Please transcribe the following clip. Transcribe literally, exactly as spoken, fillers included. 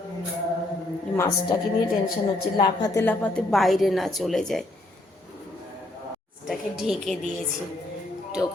মাছটাকে নিয়ে টেনশন হচ্ছে, লাফাতে লাফাতে বাইরে না চলে যায়। মাছটাকে ঢেকে দিয়েছি।